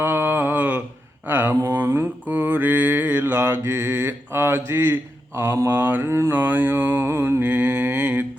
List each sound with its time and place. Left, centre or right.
0.0 s mantra: right
1.3 s a sound: right
1.7 s mantra: right